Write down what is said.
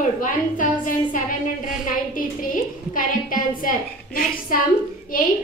1793 correct answer. Next sum, 8.